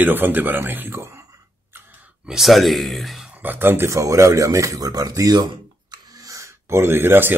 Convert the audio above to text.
Hierofante para México. Me sale bastante favorable a México el partido. Por desgracia.